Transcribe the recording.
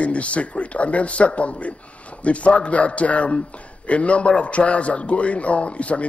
In the secret. And then secondly, the fact that a number of trials are going on is an